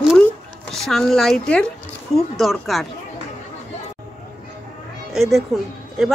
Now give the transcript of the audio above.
ফুল সানলাইটের খুব দরকার। এই দেখুন, এবার।